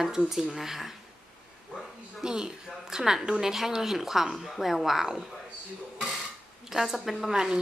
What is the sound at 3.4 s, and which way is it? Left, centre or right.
Speech, centre.